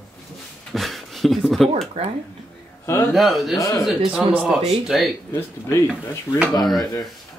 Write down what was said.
It's pork, right? Huh? No, this is a tomahawk steak. This one's the beef? This the beef. That's ribeye right there.